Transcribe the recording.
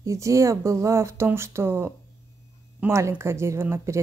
Идея была в том, что маленькое дерево на